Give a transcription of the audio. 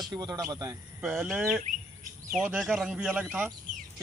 थी वो थोड़ा बताएं। पहले पौधे का रंग भी अलग था।